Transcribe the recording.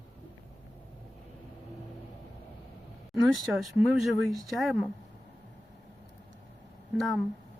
Ну що ж, ми вже виїжджаємо. Нам